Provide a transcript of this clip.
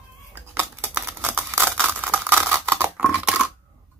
(no speech)